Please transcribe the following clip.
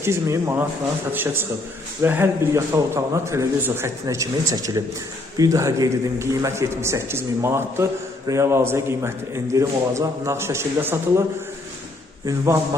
8000 manatla satışa çıxıb və hər bir yataq otağına televizor xəttinə kimi çəkilib. Bir daha qeyd edim, qiymət 78 min manatdır. Real alıcıya qiymətli endirim olacaq. Nağd şəkildə satılır. Ünvan.